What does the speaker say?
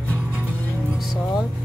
Salt.